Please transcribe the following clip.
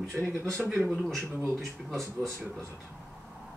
Они говорят, на самом деле мы думаем, что это было тысяч 15-20 лет назад.